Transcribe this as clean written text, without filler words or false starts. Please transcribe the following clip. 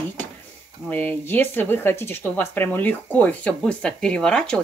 Если вы хотите, чтобы у вас прямо легко и все быстро переворачивалось,